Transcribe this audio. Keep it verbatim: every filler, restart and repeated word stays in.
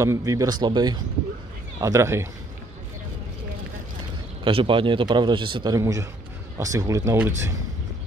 Tam výběr slabý a drahý. Každopádně je to pravda, že se tady může asi hulit na ulici.